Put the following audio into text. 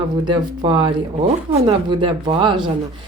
Буде в парі, ох, вона буде бажана.